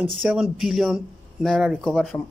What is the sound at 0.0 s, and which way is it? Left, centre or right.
Speech, centre.